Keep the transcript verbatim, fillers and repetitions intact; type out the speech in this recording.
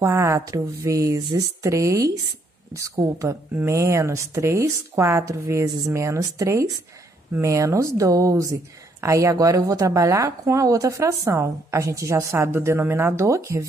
quatro vezes três, desculpa, menos três, quatro vezes menos três, menos doze. Aí, agora, eu vou trabalhar com a outra fração. A gente já sabe o denominador, que é